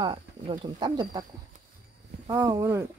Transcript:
이걸 좀 땀 좀 닦고. 아, 오늘.